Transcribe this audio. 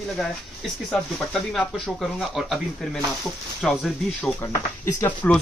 लगाया। इसके साथ दुपट्टा भी मैं आपको शो करूंगा और अभी फिर मैंने आपको ट्राउजर भी शो करना है। इसके आप क्लोज।